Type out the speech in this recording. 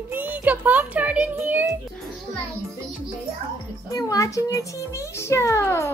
You got Pop-Tart in here? You're watching your TV show.